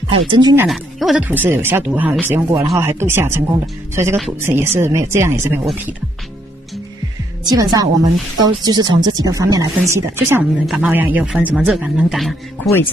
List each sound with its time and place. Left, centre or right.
0.3 s speech: centre
0.7 s speech: centre
7.4 s speech: centre